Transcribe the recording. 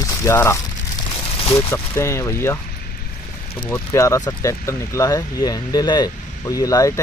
11 देख सकते हैं भैया। तो बहुत प्यारा सा ट्रैक्टर निकला है। ये हैंडल है और ये लाइट है।